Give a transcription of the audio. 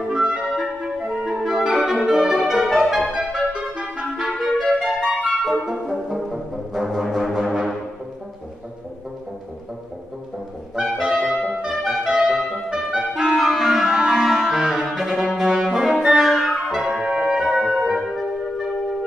(no speech)